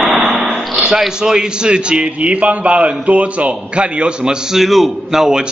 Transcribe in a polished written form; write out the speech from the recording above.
再说一次，解题方法很多种，看你有什么思路。那我。